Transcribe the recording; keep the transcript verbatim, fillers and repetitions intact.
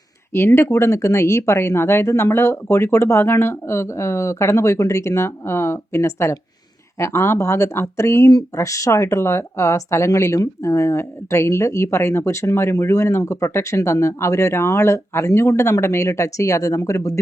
എന്റെ കൂടെ നിൽക്കുന്ന ഈ പറയുന്ന, അതായത് നമ്മൾ കോഴിക്കോട് ഭാഗമാണ് കടന്നു പോയിക്കൊണ്ടിരിക്കുന്ന പിന്നെ സ്ഥലം, ആ ഭാഗത്ത് അത്രയും റഷായിട്ടുള്ള സ്ഥലങ്ങളിലും ട്രെയിനിൽ ഈ പറയുന്ന പുരുഷന്മാർ മുഴുവനും നമുക്ക് പ്രൊട്ടക്ഷൻ തന്ന് അവരൊരാൾ അറിഞ്ഞുകൊണ്ട് നമ്മുടെ മേൽ ടച്ച് ചെയ്യാതെ നമുക്കൊരു ബുദ്ധി.